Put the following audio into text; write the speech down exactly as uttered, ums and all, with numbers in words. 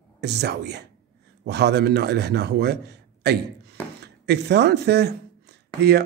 الزاوية، وهذا من إلى هنا هو A. الثالثة هي.